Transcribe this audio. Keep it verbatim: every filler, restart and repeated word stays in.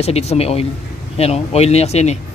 Siya dito sa may oil. Ayan o, oil niya kasi yan eh.